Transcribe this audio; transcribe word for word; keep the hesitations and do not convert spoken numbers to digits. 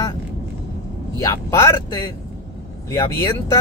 Y aparte le avientan.